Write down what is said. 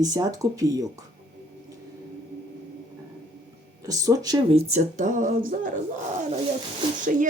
Копійок. Сочевиця. Так, зараз, зараз, я тут ще є.